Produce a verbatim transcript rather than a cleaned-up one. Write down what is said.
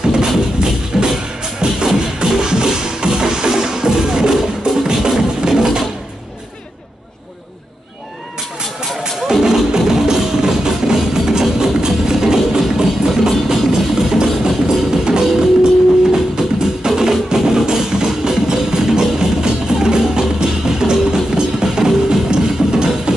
(no speech)